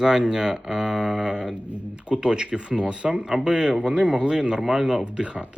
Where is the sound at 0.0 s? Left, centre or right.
Right.